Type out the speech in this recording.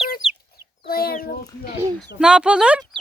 Koyalım. Ne yapalım?